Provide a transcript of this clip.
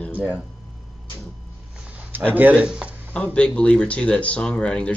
Yeah. I get it. I'm a big believer too that songwriting, there's